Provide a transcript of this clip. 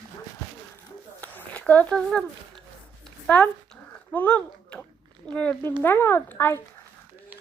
Çikolatası, ben bunu BİM'den aldım. Ay.